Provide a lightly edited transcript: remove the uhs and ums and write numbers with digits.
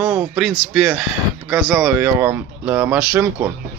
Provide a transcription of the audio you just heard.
Ну, в принципе, показал я вам машинку.